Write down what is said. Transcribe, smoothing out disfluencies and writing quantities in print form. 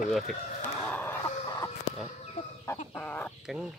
Ngựa thiệt. Đó. Cắn.